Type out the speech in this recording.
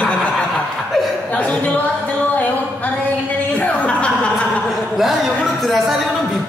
Langsung celuk celuk ayo arek ngene ngene. Lah ya ngono dirasani ngono.